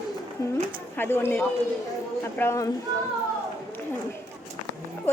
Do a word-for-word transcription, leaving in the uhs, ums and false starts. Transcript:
ம், அது ஒன்று. அப்புறம்.